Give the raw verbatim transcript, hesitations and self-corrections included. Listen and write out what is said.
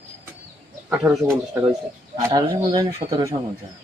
আঠারোশো পঞ্চাশ টাকা হয়েছে। আঠারোশো পঞ্চাশ না সতেরোশো পঞ্চাশ?